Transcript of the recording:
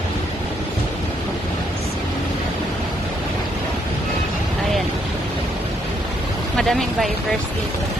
Ayan. Madaming bikers dito.